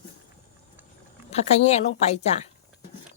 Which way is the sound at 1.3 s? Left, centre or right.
Left.